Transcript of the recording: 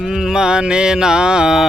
মানে না।